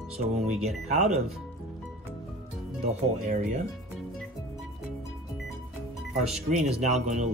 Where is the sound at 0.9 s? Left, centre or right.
Right.